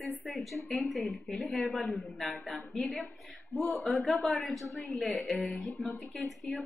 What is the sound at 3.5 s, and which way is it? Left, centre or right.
Speech, left.